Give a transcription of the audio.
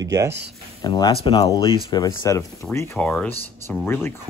Guess. And last but not least, we have a set of 3 cars, some really cool.